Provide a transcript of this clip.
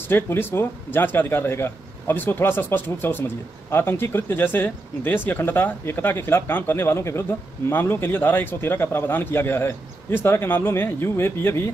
State police को जांच का अधिकार रहेगा। अब इसको थोड़ा सा स्पष्ट रूप से और समझिए। आतंकी कृत्य जैसे देश की अखंडता, एकता के खिलाफ काम करने वालों के विरुद्ध मामलों के लिए धारा 113 का प्रावधान किया गया है। इस तरह के मामलों में UAPA भी।